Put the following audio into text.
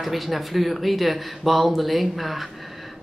Een beetje naar fluoride behandeling, maar.